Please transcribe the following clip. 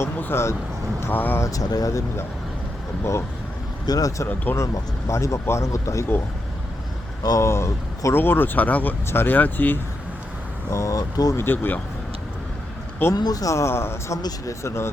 법무사 다 잘해야 됩니다. 뭐 변호사처럼 돈을 막 많이 받고 하는 것도 아니고 고루고루 잘하고 잘해야지 도움이 되고요. 법무사 사무실에서는.